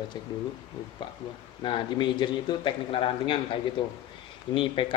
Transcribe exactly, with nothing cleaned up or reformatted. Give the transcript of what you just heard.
Cek dulu, lupa gua. Nah, di majornya itu teknik kendaraan ringan kayak gitu. Ini I P K.